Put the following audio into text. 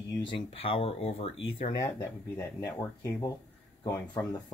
Using power over Ethernet, that would be that network cable going from the